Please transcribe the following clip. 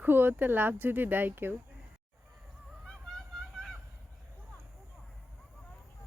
কুয়োতে লাফ যদি দেয় কেউ।